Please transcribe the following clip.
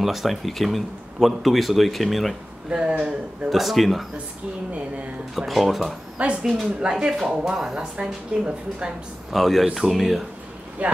Last time he came in, 1-2 weeks ago he came in, right? The skin. The skin and the pores. But it's been like that for a while. Last time came a few times. Oh yeah, you told me. Yeah. Yeah.